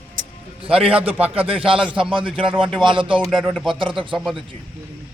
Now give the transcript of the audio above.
సరిహద్దు పక్క దేశాలకు సంబంధించినటువంటి వాళ్ళతో ఉండేటువంటి భద్రతకు సంబంధించి.